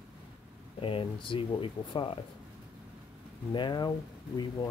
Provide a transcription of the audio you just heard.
and z will equal 5. Now we want